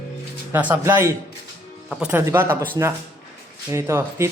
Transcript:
Nasablay. Tapos na, di ba? Tapos na. Ito.